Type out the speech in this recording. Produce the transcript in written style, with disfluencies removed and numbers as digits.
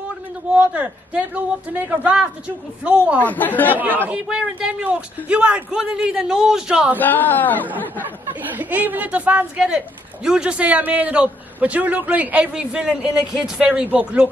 Throw them in the water, they blow up to make a raft that you can float on. If you keep wearing them yokes, you are gonna need a nose job. Even if the fans get it, you'll just say I made it up. But you look like every villain in a kid's fairy book. Look.